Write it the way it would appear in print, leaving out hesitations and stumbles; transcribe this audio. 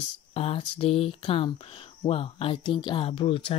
At the camp. Wow, I think our bro.